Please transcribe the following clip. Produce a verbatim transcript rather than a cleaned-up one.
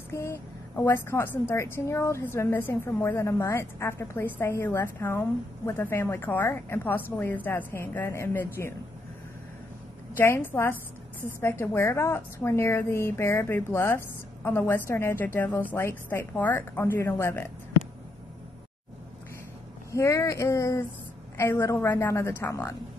A Wisconsin thirteen-year-old, has been missing for more than a month after police say he left home with a family car and possibly his dad's handgun in mid-June. James' last suspected whereabouts were near the Baraboo Bluffs on the western edge of Devil's Lake State Park on June eleventh. Here is a little rundown of the timeline.